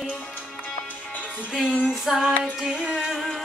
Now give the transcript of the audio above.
The things I do.